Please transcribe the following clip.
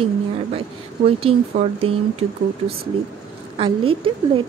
Nearby, waiting for them to go to sleep. A little later.